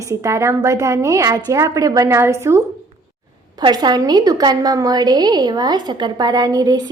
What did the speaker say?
સીતારામ બધાને. આજે આપણે બનાવીશું ફરસાણની દુકાનમાં મળે એવા શક્કરપારાની રેસીપી.